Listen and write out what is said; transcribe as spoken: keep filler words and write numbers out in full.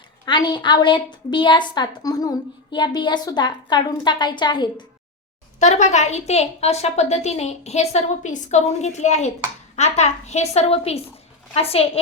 आणि आवळ्यात बिया असतात म्हणून या बियासुद्धा काढून टाकायच्या आहेत. तर बघा, इथे अशा पद्धतीने हे सर्व पीस करून घेतले आहेत. आता हे सर्व पीस असे.